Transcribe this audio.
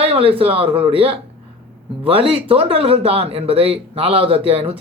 அலைஹிஸ்ஸலாம் அவர்களுடைய வழி தோன்றல்கள் தான் என்பதை 4வது அத்தியாயம்.